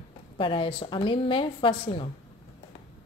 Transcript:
Para eso. A mí me fascinó.